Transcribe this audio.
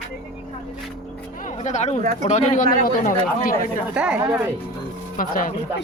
ওটা দারুণ, রজনীগন্ধার মতন হবে ঠিক। তাই? 5 টাকা করে।